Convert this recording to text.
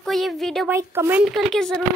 को ये वीडियो भाई कमेंट करके ज़रूर।